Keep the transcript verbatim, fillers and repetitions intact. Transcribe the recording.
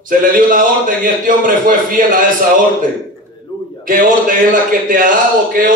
Se le dio una orden y este hombre fue fiel a esa orden. ¿Qué orden es la que te ha dado? ¿Qué